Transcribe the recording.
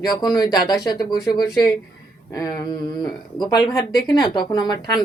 যখন ওই দাদার সাথে বসে বসে গোপাল ভাঁড় দেখি না, তখন আমার ঠান্ডা।